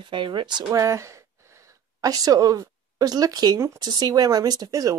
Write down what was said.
Favourites, where I sort of was looking to see where my Mr. Fizzle